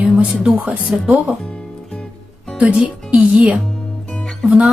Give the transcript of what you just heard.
Духа Святого, тоді і є в нас.